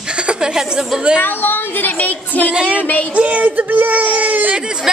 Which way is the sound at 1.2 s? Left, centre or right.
Left.